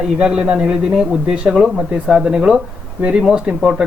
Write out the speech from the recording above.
ಈಗಾಗಲೇ ನಾನು ಹೇಳಿದ್ದೀನಿ, ಉದ್ದೇಶಗಳು ಮತ್ತು ಸಾಧನೆಗಳು very most important.